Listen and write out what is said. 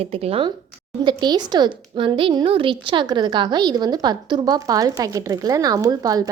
சேர்த்துக்கலாம். இந்த டேஸ்ட்டை வந்து இன்னும் ரிச் ஆக்குறதுக்காக இது வந்து 10 ரூபா பால் பேக்கெட் இருக்குல்ல, நான் அமுல் பால்.